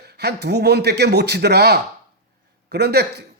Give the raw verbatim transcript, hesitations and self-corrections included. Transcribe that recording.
한 두 번밖에 못 치더라. 그런데.